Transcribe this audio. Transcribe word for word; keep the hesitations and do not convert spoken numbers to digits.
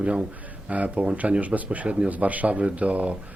Połączenie już bezpośrednio z Warszawy do